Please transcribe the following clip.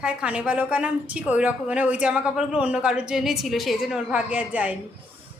খায় খানে বালোকা নাম, ঠিক ওই রকম, মানে ওই জামা কাপড়গুলো অন্য কারোর জন্যই ছিল, সেই জন্য ওর ভাগ্যে আর যায়নি।